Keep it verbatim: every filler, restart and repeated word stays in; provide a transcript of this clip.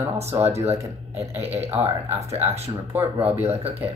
And also I'll do like an, an A A R, an after action report, where I'll be like, okay,